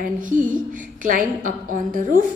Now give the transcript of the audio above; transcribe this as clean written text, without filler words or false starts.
And he climbed up on the roof.